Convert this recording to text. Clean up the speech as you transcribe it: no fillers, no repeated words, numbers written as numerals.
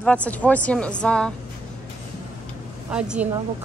28 за один авокадо.